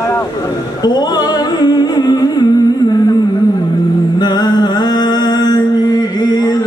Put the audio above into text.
والنهار.